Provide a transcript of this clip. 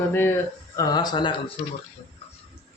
आणि असा लागला समोर.